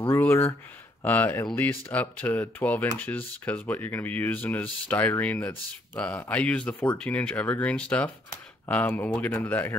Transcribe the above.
Ruler, at least up to 12 inches, because what you're going to be using is styrene. That's I use the 14-inch evergreen stuff, and we'll get into that here.